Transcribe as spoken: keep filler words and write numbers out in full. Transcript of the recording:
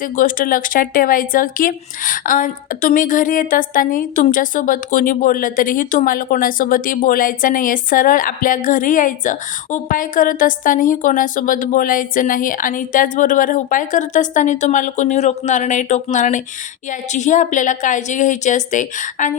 गोष्ट लक्षात ठेवायचं की तुम्ही घरी येत असताना तुमच्यासोबत कोणी बोललं तरीही तुम्हाला कोणासोबतही बोलायचं नाही आहे. सरळ आपल्या घरी यायचं. उपाय करत असतानाही कोणासोबत बोलायचं नाही आणि त्याचबरोबर उपाय करत असताना तुम्हाला कोणी रोखणार नाही, टोकणार नाही, याचीही आपल्याला काळजी घ्यायची असते. आणि.